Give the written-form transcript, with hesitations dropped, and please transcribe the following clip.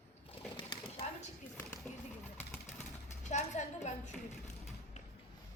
Şami çık girdi girdi. Şami sen dur, ben düşüreyim.